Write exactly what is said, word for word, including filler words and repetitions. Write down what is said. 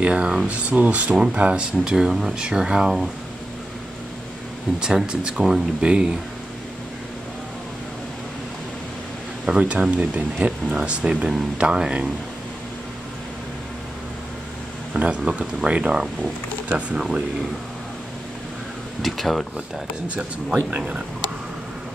Yeah, just a little storm passing through. I'm not sure how intense it's going to be. Every time they've been hitting us, they've been dying. Another look at the radar will definitely decode what that is. It's got some lightning in it.